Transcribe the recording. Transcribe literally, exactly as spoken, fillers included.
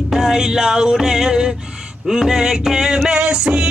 Y laurel, ¿de qué me sirve?